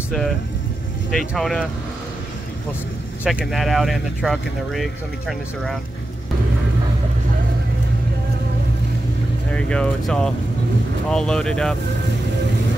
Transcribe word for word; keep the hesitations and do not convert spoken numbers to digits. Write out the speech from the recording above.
The Daytona, people checking that out, and the truck and the rigs. Let me turn this around. There you go. It's all, all loaded up.